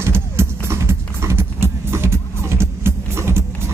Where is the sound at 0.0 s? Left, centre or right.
Right.